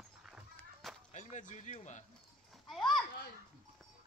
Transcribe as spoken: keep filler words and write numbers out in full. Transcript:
حلیمه زودی اومد.